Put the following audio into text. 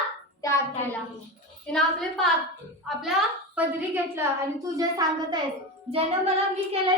त्याग केला. तिनं आपले पाप आपल्या पदरी घेतलं आणि तू जे सांगत आहेस, ज्यानं मला मी केलेलं.